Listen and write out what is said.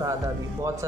आधा भी। बहुत सारे।